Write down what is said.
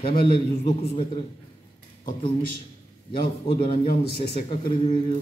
Temeller 109 metre atılmış. Ya, o dönem yalnız SSK kredi veriyor.